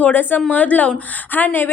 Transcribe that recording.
थोडंसं मध लावून हा नैवेद्य.